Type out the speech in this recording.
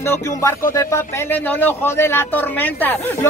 Que un barco de papeles no lo jode la tormenta.